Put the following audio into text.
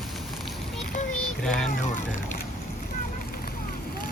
Grand hotel.